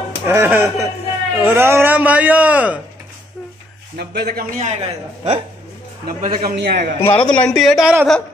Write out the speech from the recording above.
राम राम भाइयों। 90 से कम नहीं आएगा ऐसा। 90 से कम नहीं आएगा। तुम्हारा तो 98 आ रहा था।